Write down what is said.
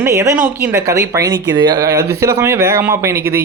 எதை நோக்கி இந்த கதை பயணிக்குது, அது சில சமயம் வேகமாக பயணிக்குது.